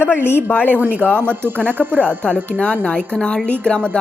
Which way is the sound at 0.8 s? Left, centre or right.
Right.